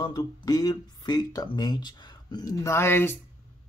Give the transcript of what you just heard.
Perfeitamente nas.